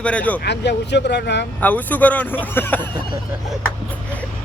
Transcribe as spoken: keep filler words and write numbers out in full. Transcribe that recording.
ભરે જો. આમ જે ઊંચું કરવાનું આમ. આ ઊંચું કરવાનું.